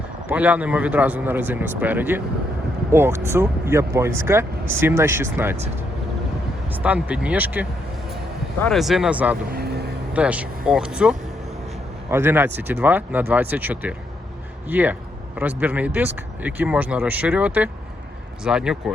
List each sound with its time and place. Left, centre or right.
0.3 s speech: centre
6.7 s speech: centre
9.5 s vehicle: right
10.2 s speech: centre